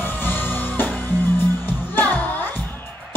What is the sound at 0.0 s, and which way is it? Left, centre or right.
Music, left.